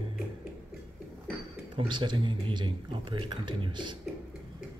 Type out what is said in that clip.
Pump setting and heating, operate continuous.